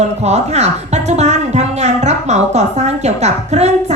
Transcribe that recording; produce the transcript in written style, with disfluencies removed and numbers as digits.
นค้อค่ะ ปัจจุบันทำงานรับเหมาก่อสร้างเกี่ยวกับเครื่องจักร